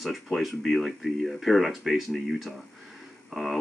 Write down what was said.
Such place would be like the Paradox Basin in Utah.